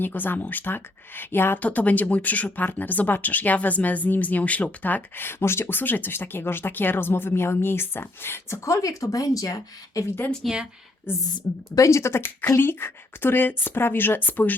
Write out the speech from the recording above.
Niego za mąż, tak? To będzie mój przyszły partner, zobaczysz, ja wezmę z nim, z nią ślub, tak? Możecie usłyszeć coś takiego, że takie rozmowy miały miejsce. Cokolwiek to będzie, ewidentnie będzie to taki klik, który sprawi, że spojrzycie